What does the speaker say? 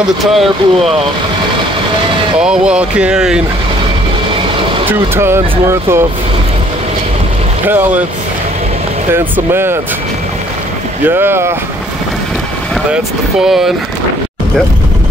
The tire blew out. All while carrying 2 tons worth of pallets and cement. Yeah, that's the fun. Yep.